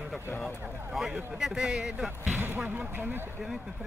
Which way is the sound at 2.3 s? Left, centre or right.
Right.